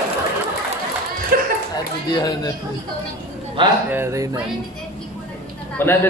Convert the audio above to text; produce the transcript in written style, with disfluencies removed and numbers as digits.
Ha? Yeah, Reynan. 100.